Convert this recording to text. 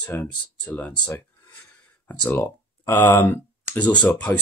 terms to learn, so that's a lot. There's also a post